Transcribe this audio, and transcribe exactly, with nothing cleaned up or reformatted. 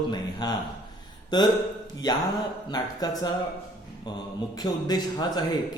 नाही. हा, तर या नाटकाचा मुख्य उद्देश हाच आहे.